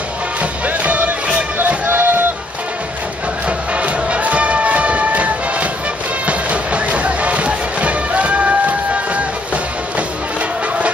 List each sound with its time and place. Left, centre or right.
0.4 s music: right
1.9 s a sound: right
3.4 s music: right